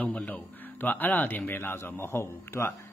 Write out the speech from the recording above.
မလုပ်သူကအဲ့ဒါတင်ပဲလားဆိုတော့မဟုတ်ဘူး။သူက